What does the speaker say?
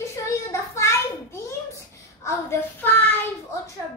To show you the 5 beams of the 5 Ultra.